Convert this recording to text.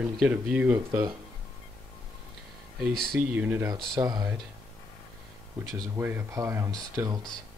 And you get a view of the AC unit outside, which is way up high on stilts.